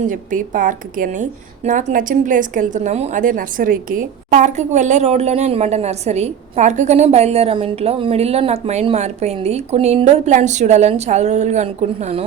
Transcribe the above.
అని చెప్పి పార్క్కి అని నాకు నచ్చిన ప్లేస్కి వెళ్తున్నాము, అదే నర్సరీకి. పార్క్కి వెళ్ళే రోడ్లోనే అనమాట నర్సరీ. పార్కుకనే బయలుదేరాము ఇంట్లో. మిడిల్లో నాకు మైండ్ మారిపోయింది. కొన్ని ఇండోర్ ప్లాంట్స్ చూడాలని చాలా రోజులుగా అనుకుంటున్నాను.